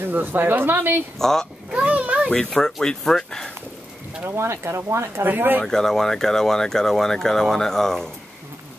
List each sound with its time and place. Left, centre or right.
0.0 s speech: right
1.2 s speech: centre
1.7 s a sound: right
2.5 s speech: centre
4.2 s speech: right
5.2 s speech: right
5.6 s speech: centre